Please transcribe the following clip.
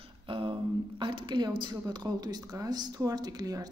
არტიკლი აუცილებლად ყოველთვის დგას, თუ არტიკლი არ